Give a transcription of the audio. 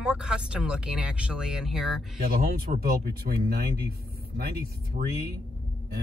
More custom looking actually in here. Yeah, the homes were built between 93